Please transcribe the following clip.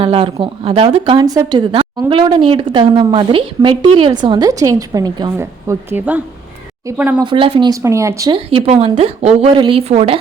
நல்லாயிருக்கும். அதாவது கான்செப்ட் இதுதான். உங்களோட நீடுக்கு தகுந்த மாதிரி மெட்டீரியல்ஸை வந்து சேஞ்ச் பண்ணிக்கோங்க. ஓகேவா? இப்போ நம்ம ஃபுல்லாக ஃபினிஷ் பண்ணியாச்சு. இப்போ வந்து ஒவ்வொரு லீஃபோட